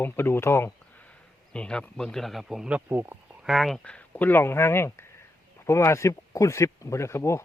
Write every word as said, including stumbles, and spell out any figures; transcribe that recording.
ผมประดูทอง นี่ครับเบิ่งที่ละครับผมแล้วปลูกห่างคุณลองห่างแห้ง ผมว่าสิบคูณสิบบ่ได้ครับโอ้